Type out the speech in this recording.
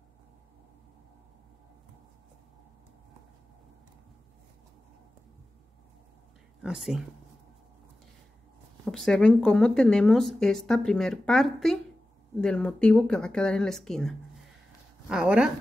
Así. Observen cómo tenemos esta primer parte del motivo que va a quedar en la esquina. Ahora